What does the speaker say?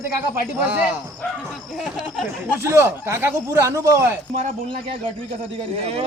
काका पार्टी पर से पूछ लो, काका को पूरा अनुभव है। तुम्हारा बोलना क्या है गट विकास अधिकारी साहब?